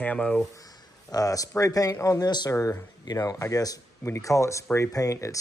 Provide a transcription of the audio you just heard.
Camo spray paint on this, or, you know, I guess when you call it spray paint, it